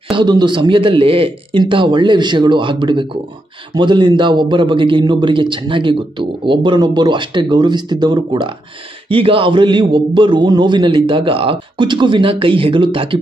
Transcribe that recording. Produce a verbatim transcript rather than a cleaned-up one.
ಇಂತಹದೊಂದು ಸಮಯದಲ್ಲೇ ಇಂತಹ ಒಳ್ಳೆಯ ವಿಷಯಗಳು ಆಗ್ಬಿಡಬೇಕು. ಮೊದಲಿನಿಂದ ಒಬ್ಬರ ಬಗೆಗೆ ಇನ್ನೊಬ್ಬರಿಗೆ ಚೆನ್ನಾಗಿ ಗೊತ್ತು, ಒಬ್ಬರನ್ನೊಬ್ಬರು ಅಷ್ಟೇ ಗೌರವಿಸ್ತಿದ್ದವರು ಕೂಡ ಈಗ ಅವರಲ್ಲಿ ಒಬ್ಬರು ನೋವಿನಲ್ಲಿದ್ದಾಗ ಕುಚುಕುವಿನ ಕೈ ಹೆಗಲು ತಾಕಿ.